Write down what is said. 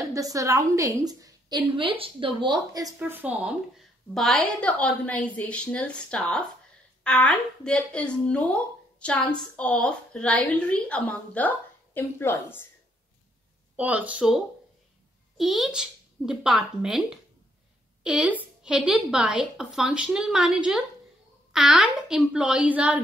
The surroundings in which the work is performed by the organizational staff, and there is no chance of rivalry among the employees. Also, each department is headed by a functional manager and employees are